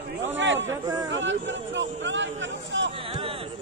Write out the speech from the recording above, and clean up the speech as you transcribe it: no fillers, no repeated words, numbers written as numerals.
No, jděte.